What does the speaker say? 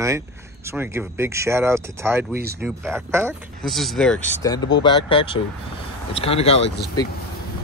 Night. Just want to give a big shout out to TideWe's new backpack. This is their extendable backpack, so it's kind of got like this big